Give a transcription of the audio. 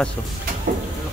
Aso.